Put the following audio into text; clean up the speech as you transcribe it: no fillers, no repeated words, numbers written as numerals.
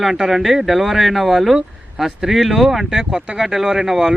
అంటారండి. డెలివరీ అయిన వాళ్ళు, ఆ స్త్రీలు అంటే కొత్తగా డెలివరీ అయిన వాళ్ళు.